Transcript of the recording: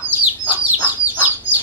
(no speech)